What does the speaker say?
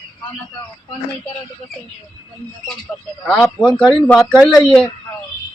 હા, ના તો ફોન નહીં કરો તો પછી મને કોમ પડશે. હા, ફોન કરીને વાત કરી લઈએ. હા.